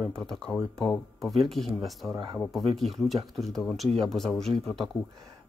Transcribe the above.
Protokoły po wielkich inwestorach albo po wielkich ludziach, którzy dołączyli albo założyli protokół.